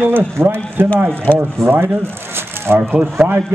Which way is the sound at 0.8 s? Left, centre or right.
Right.